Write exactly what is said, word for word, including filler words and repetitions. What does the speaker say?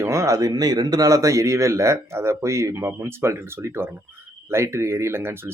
அது இன்னும் ரெண்டு நாளாக தான் எரியவே இல்லை. அதை போய் முனிசிபாலிட்டியில் சொல்லிட்டு வரணும், லைட்டு எரியலைங்கன்னு சொல்லி.